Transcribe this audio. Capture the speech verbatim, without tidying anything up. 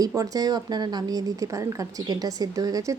এই পর্যায়েও আপনারা নামিয়ে নিতে পারেন, কারণ চিকেনটা সেদ্ধ হয়ে গেছে।